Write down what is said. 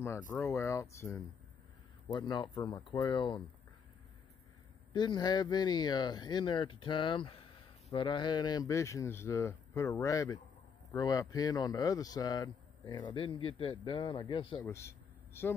My growouts and whatnot for my quail, and didn't have any in there at the time, but I had ambitions to put a rabbit grow out pen on the other side, and I didn't get that done. I guess that was some.